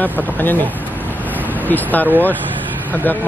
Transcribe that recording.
Patokannya nih di Star Wars agak.